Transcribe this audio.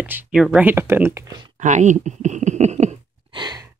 You're right up in the... Hi.